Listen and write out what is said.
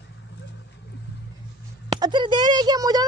अतरी देर है क्या? मुझे।